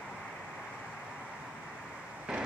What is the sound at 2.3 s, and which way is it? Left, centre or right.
Vehicle, centre.